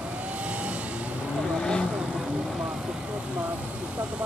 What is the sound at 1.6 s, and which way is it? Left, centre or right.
Vehicle, centre.